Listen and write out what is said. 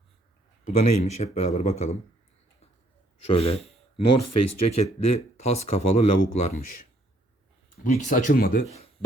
Bu da neymiş? Hep beraber bakalım. Şöyle North Face ceketli tas kafalı lavuklarmış. Bu ikisi açılmadı.